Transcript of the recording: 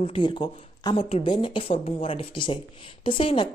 Culture ko amatul benn effort bu mu war a def ci sëy te sëy nag.